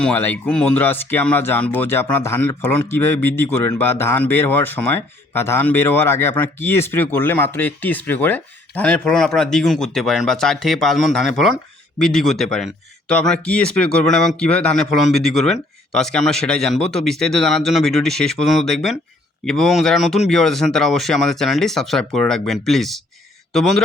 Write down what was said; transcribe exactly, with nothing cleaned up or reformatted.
আলাইকুম বন্ধুরা, আজকে আমরা জানবো যে আপনার ধানের ফলন কিভাবে বৃদ্ধি করবেন বা ধান বের হওয়ার সময় বা ধান বের হওয়ার আগে আপনার কী স্প্রে করলে মাত্র একটি স্প্রে করে ধানের ফলন আপনারা দ্বিগুণ করতে পারেন বা চার থেকে পাঁচ মণ ধানের ফলন বৃদ্ধি করতে পারেন। তো আপনারা কী স্প্রে করবেন এবং কীভাবে ধানের ফলন বৃদ্ধি করবেন, তো আজকে আমরা সেটাই জানবো। তো বিস্তারিত জানার জন্য ভিডিওটি শেষ পর্যন্ত দেখবেন এবং যারা নতুন ভিউয়ার আছেন তারা অবশ্যই আমাদের চ্যানেলটি সাবস্ক্রাইব করে রাখবেন প্লিজ। তো বন্ধুরা।